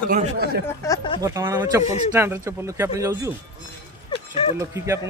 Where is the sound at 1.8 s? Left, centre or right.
Left.